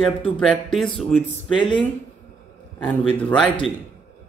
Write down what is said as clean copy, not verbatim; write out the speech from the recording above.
Have to practice with spelling and with writing.